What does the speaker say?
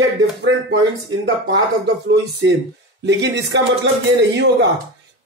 At different points in the path of the flow is same. लेकिन इसका मतलब ये नहीं होगा।